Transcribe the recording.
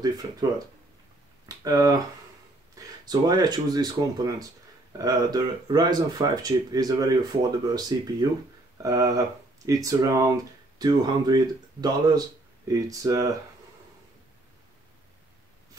Different world. So why I choose these components? The Ryzen 5 chip is a very affordable CPU. It's around $200. It's